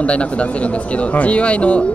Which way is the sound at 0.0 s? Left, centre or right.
Left.